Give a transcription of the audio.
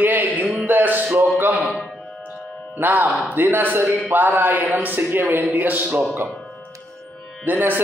இந்த ஸ்லோகம் நாம் தினசரி பாராயணம் செய்ய வேண்டிய ஸ்லோகம். தினசரி.